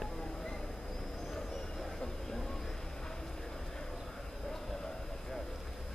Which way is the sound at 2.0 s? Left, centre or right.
Centre.